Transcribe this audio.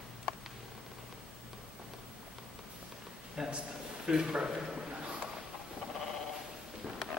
That's the food prep.